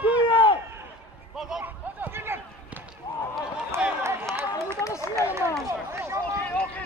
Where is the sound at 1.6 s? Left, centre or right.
Right.